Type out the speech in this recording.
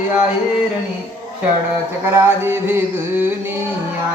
आहेरणी षड चक्रादि भिगुनी.